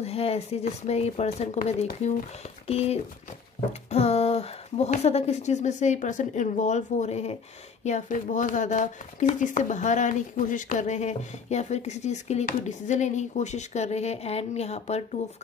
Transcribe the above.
है ऐसी जिसमें ये पर्सन को मैं देख रही हूँ कि बहुत ज़्यादा किसी चीज़ में से ये पर्सन इन्वॉल्व हो रहे हैं, या फिर बहुत ज़्यादा किसी चीज़ से बाहर आने की कोशिश कर रहे हैं, या फिर किसी चीज़ के लिए कोई डिसीज़न लेने की कोशिश कर रहे हैं। एंड यहाँ पर टू ऑफ